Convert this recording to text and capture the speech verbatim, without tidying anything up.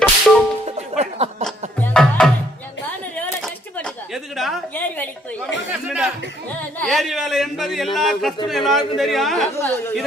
எங்க மாம- எங்க மாமனார் எவ்வளவு கஷ்டப்பட்டுக்கா. எதுக்குடா? ஏரி வேலைக்கு போய். என்னடா? ஏ, என்ன? ஏரி வேலை என்பது எல்லா கஷ்டமும் எல்லாருக்கும் தெரியும்.